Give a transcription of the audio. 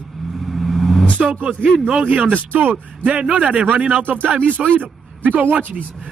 So, because he know, he understood, they know that they're running out of time. He's so idle. Because watch this.